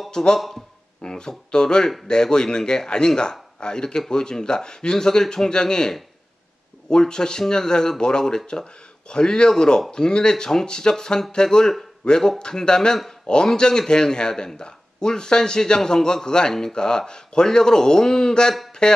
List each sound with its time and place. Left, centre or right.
0.1 s a man's voice: centre
12.4 s a man's voice: left